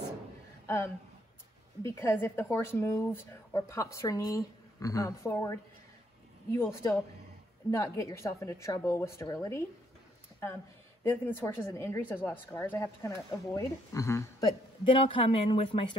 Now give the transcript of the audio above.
Because if the horse moves or pops her knee forward, you will still not get yourself into trouble with sterility. The other thing, this horse is an injury, so there's a lot of scars I have to kind of avoid. But then I'll come in with my